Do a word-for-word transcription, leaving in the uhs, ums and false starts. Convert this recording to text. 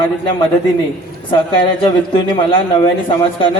समाजातल्या मदतीने, सहकार्याच्या वृत्तीने मला नव्याने समाजकारणात.